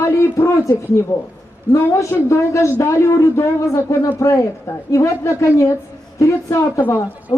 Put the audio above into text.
И против него. Но очень долго ждали урядового законопроекта. И вот, наконец, 30